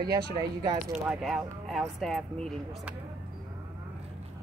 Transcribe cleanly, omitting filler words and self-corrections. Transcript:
Yesterday, you guys were like out staff meeting or something.